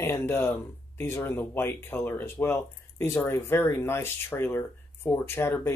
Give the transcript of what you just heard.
And these are in the white color as well. These are a very nice trailer for Chatterbait.